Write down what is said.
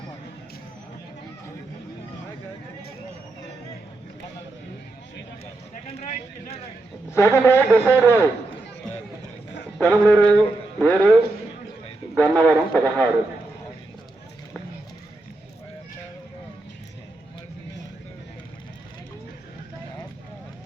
Second raid decide raid. Penamaluru 7, Gannavaram 16.